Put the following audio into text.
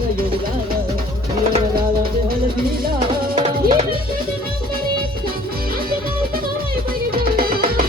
योगदान किरण दादाचे हळदीला. ही नंबर एकचा, आमच्या गावचं नाव आहे पहिले जोडा.